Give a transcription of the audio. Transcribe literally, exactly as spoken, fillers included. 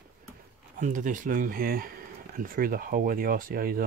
Under this loom here and through the hole where the R C As are.